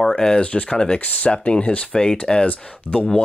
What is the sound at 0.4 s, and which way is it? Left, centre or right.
Speech, left.